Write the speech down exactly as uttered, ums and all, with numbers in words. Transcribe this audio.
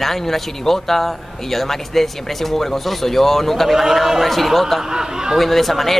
Año, una chirigota, y yo además que desde siempre he sido muy vergonzoso, yo nunca me imaginaba una chirigota moviendo de esa manera.